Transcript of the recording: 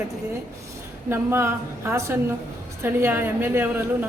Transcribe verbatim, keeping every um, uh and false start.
ಹೇಳ್ತಿದ್ದೀನಿ. ನಮ್ಮ ಹಾಸನ ಸ್ಥಳೀಯ M L A ಅವರಲ್ಲೂ.